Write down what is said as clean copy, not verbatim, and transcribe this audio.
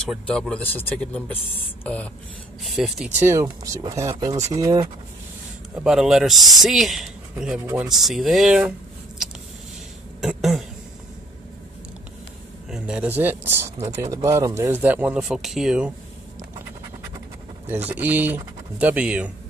Doubler. This is ticket number 52. See what happens here. About a letter C. We have one C there. And that is it. Nothing at the bottom. There's that wonderful Q. There's E, W.